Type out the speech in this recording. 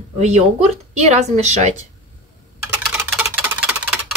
В йогурт и размешать.